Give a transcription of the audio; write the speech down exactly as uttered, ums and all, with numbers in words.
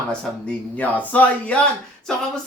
Masam ninyo. So, yan. So, kamusta?